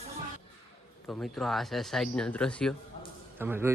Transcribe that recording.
તો મિત્રો, આ છે સાઈડના દ્રશ્યો, તમે જોઈ.